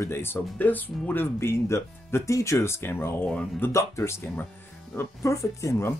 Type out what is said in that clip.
So this would have been the teacher's camera or the doctor's camera. A perfect camera.